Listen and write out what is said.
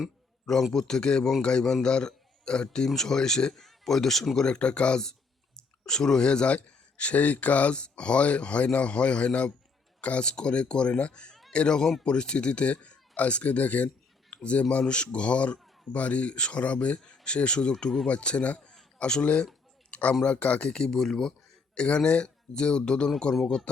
রংপুর থেকে এবং গাইবান্ধার টিম সহ এসে পরিদর্শন করে একটা কাজ শুরু হয়ে যায়। সেই কাজ হয় হয় না, হয় হয় না, কাজ করে করে না, এরকম পরিস্থিতিতে আজকে দেখেন যে মানুষ ঘর বাড়ি সরাবে সে সুযোগটুকু পাচ্ছে না। আসলে আমরা কাকে কি বলবো, এখানে যে ঊর্ধ্বতন কর্মকর্তা।